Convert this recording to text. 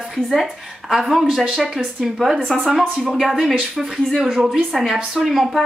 Frisette avant que j'achète le Steampod. Sincèrement, si vous regardez mes cheveux frisés aujourd'hui, ça n'est absolument pas